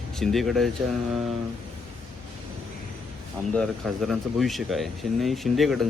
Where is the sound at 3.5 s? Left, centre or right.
Centre.